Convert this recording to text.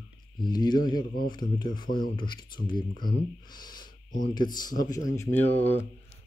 Leader hier drauf, damit er Feuerunterstützung geben kann. Und jetzt habe ich eigentlich mehrere.